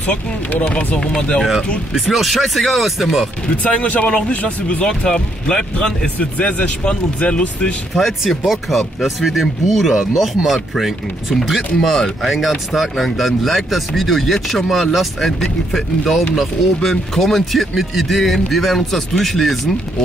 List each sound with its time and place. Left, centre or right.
0.5 s speech: left
2.0 s speech: centre
3.6 s speech: left
4.8 s speech: centre
8.3 s speech: centre